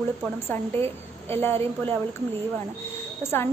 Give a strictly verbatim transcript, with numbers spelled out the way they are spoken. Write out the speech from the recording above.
പോകണം. സൺഡേ എല്ലാവരെയും പോലെ അവൾക്കും ലീവാണ്. അപ്പോൾ സൺഡേ.